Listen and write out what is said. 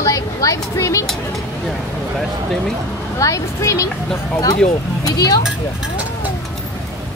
Like live streaming? Yeah, live streaming. Live streaming? No, video. Video? Yeah.